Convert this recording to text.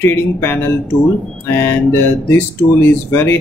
Trading panel tool, and this tool is very